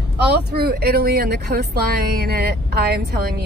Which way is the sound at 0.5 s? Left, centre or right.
Right.